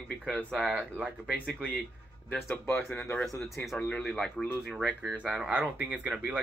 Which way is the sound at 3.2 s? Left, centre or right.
Centre.